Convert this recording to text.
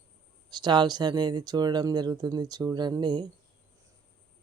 Stalls అనేది చూడడం జరుగుతుంది చూడండి.